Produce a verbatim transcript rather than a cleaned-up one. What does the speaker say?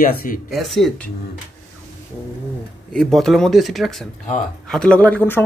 Acid. Acid? ও, এই বোতলের মধ্যে অ্যাসিড রাখছেন? হ্যাঁ। হাতে লাগলে কি কোনো সমস্যা?